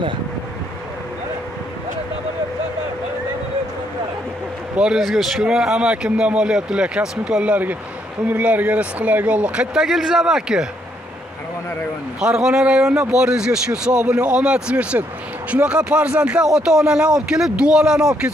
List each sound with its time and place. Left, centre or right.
4.7 s speech: centre
5.0 s speech: centre
8.3 s speech: right
9.8 s speech: centre
12.2 s speech: centre